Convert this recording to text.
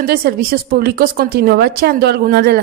De Servicios Públicos continuó bacheando algunas de las